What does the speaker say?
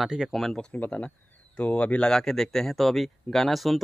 ठीक है, comment box में बताना। तो अभी लगा के देखते हैं। तो अभी गाना सुन।